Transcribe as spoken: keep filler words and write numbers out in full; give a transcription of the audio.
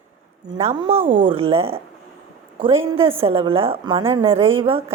நம்ம ஊரில் குறைந்த செலவில் மன நிறைவாக.